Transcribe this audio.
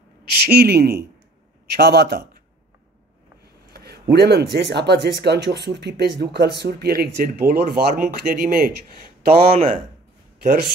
Չի լինի, չհավատաք։ Ուրեմն ձեզ, ապա ձեզ կանչող սուրբի պես դուք ալ սուրբ եղեք ձեր բոլոր վարմունքների մեջ, տանը, դրսում։